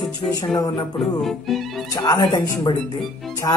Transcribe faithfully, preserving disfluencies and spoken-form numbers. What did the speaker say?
సిచ్యువేషన్లో ఉన్నప్పుడు చాలా టెన్షన్ పడిద్ది. చాలా.